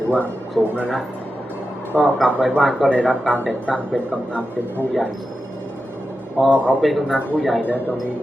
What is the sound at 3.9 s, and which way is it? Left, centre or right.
Speech, left.